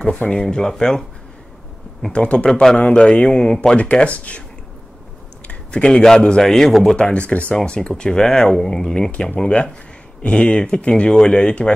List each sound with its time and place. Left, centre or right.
0.0 s speech: left
0.3 s speech: centre
2.1 s speech: left
5.5 s a sound: left
6.0 s speech: centre
7.0 s speech: left